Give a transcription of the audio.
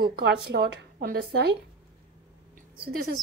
Card slot on the side. So this is